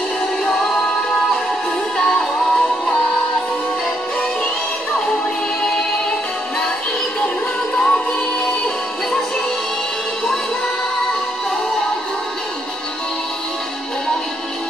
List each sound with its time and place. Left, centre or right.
2.0 s music: centre
5.6 s music: centre
7.7 s music: centre